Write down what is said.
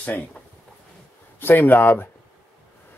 Same. Same knob.